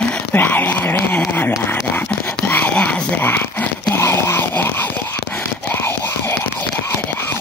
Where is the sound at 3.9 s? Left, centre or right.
Left.